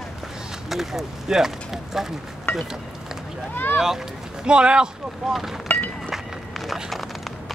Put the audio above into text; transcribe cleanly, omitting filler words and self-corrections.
Yeah, something different. Well, come on, Al.